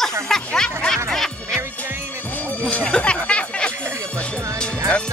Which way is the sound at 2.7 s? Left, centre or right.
Centre.